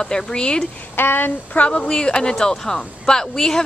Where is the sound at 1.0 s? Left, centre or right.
Left.